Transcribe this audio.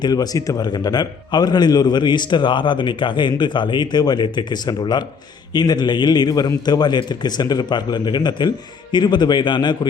வசித்து வருகின்றனர். அவர்களில் ஒருவர் ஈஸ்டர் ஆராதனைக்காக இன்று காலை தேவாலயத்திற்கு சென்றுள்ளார். இந்த நிலையில் இருவரும் தேவாலயத்திற்கு சென்றிருப்பார்கள் என்ற எண்ணத்தில் 20 வயதான